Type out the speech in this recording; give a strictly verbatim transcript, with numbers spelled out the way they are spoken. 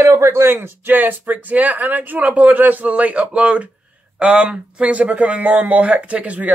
Hello Bricklings, J S Bricks here, and I just want to apologise for the late upload. Um, things are becoming more and more hectic as we get